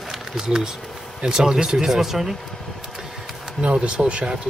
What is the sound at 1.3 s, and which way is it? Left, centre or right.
Speech, centre.